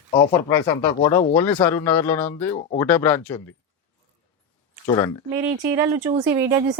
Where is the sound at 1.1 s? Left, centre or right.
Centre.